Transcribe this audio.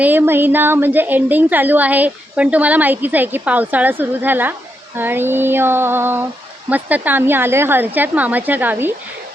मे महिना म्हणजे एंडिंग चालू आहे, पण तुम्हाला माहितीच आहे की पावसाळा सुरू झाला आणि मस्त आता आम्ही आलो आहे हर्षात मामाच्या गावी.